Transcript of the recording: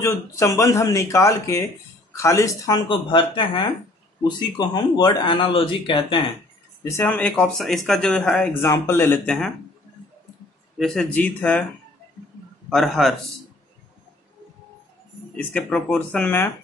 जो संबंध हम निकाल के खाली स्थान को भरते हैं उसी को हम वर्ड एनालॉजी कहते हैं। जैसे हम एक ऑप्शन इसका जो है एग्जाम्पल ले लेते हैं, जैसे जीत है और हर्ष, इसके प्रोपोर्शन में।